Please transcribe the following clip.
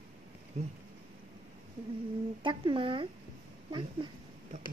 Tắt mà. Tắt mà.